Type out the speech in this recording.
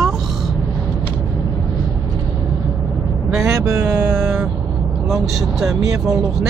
We hebben langs het meer van Loch